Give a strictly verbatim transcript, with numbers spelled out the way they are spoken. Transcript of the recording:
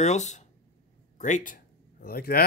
Great. I like that.